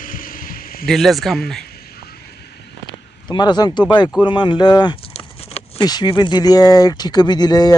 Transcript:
ढिल्लंच काम नाही. तुम्हाला सांगतो, बायकोनं म्हणलं पिशवी पण दिली आहे, एक ठिकं बी दिलं आहे.